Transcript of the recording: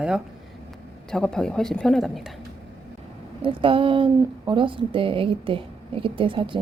작업하기 훨씬 편하답니다. 일단 어렸을 때 아기 때 사진.